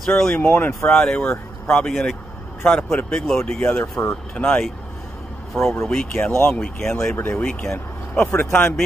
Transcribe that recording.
It's early morning Friday. We're probably going to try to put a big load together for tonight, for over the weekend, long weekend, Labor Day weekend. But for the time being,